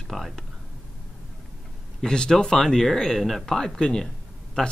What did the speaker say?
Pipe. You can still find the area in that pipe, couldn't you? That's